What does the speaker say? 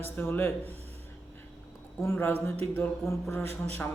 আসতে হলে কোন রাজনৈতিক দল, কোন প্রশাসন।